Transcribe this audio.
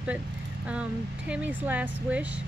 But Tammy's Last Wish.